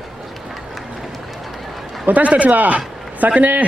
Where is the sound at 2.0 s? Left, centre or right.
Right.